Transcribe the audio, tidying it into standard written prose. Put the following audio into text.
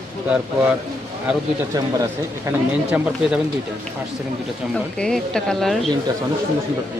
তারপর আরও দুইটা চেম্বার আছে এখানে, মেইন চেম্বার পেয়ে যাবেন দুইটা, ফার্স্ট সেকেন্ড দুইটা চেম্বার। ওকে, একটা কালার। প্রিন্ট আছে, অনেক সুন্দর সুন্দর প্রিন্ট।